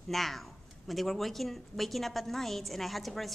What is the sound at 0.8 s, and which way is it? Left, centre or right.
A woman's voice, centre.